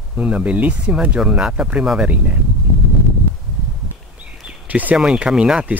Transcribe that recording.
Una bellissima giornata primaverile. Ci siamo incamminati